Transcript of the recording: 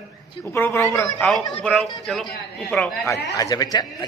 ऊपर, ऊपर, ऊपर आओ, ऊपर आओ, चलो ऊपर आओ। आजा बच्चा।